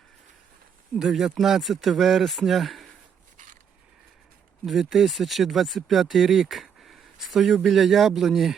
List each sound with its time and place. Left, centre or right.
0.9 s speech: centre
4.6 s speech: centre